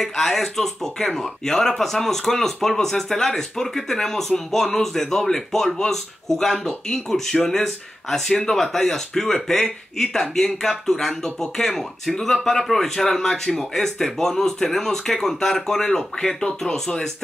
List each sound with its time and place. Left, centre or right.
0.0 s speech: centre